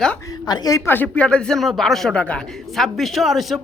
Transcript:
আর এই পাশে পেয়ারটা দিচ্ছেন আমরা 1200 টাকা, 2600 আর হচ্ছে।